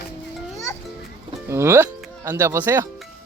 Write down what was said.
앉아보세요.